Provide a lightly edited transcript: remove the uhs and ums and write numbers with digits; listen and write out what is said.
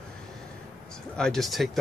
I just take